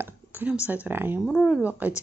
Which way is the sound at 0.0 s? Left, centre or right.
Centre.